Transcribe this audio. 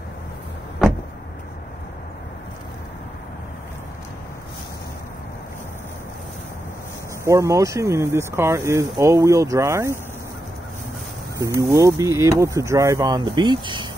4Motion, meaning this car is all-wheel drive. So you will be able to drive on the beach.